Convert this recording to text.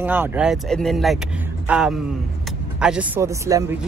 Out, right? And then like I just saw this Lamborghini.